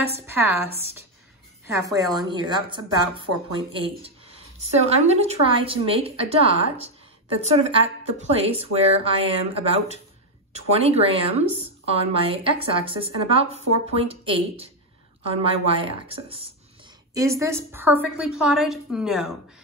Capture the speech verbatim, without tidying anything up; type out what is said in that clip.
Just past halfway along here. That's about four point eight. So I'm gonna try to make a dot that's sort of at the place where I am about twenty grams on my x-axis and about four point eight on my y-axis. Is this perfectly plotted? No.